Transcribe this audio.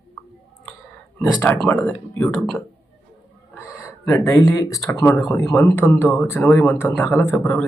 ಇನ್ನು ಸ್ಟಾರ್ಟ್ ಮಾಡಿದೆ ಯೂಟ್ಯೂಬ್ನ. ಇನ್ನು ಡೈಲಿ ಸ್ಟಾರ್ಟ್ ಮಾಡಬೇಕು. ಈ ಮಂತ್ ಒಂದು, ಜನವರಿ ಮಂತ್ ಅಂತ ಆಗಲ್ಲ, ಫೆಬ್ರವರಿ.